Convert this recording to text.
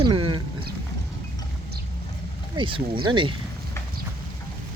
มัน ไม่สูงนะนี่